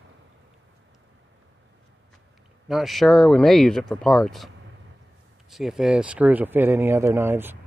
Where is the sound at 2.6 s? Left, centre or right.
Centre.